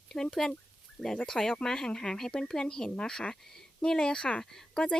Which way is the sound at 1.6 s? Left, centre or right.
Centre.